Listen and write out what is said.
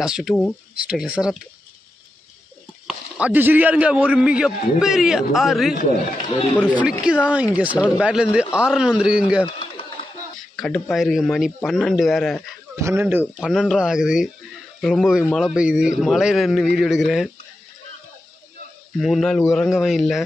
Last 2 ஸ்ட்ரைக்கில் சரத். அடிச்சிருக்காருங்க. ஒரு மிகப்பெரிய 6, ஒரு ஃப்ளிக்கு தான் இங்கே சரத் பேட்லேருந்து 6 ரன் வந்திருக்குங்க. கடுப்பாயிருக்கு. மணி 12 வேறு, 12, 12:30 ஆகுது. ரொம்பவே மழை பெய்யுது. மழையில் நின்று வீடியோ எடுக்கிறேன். 3 நாள் உறங்கவே இல்லை.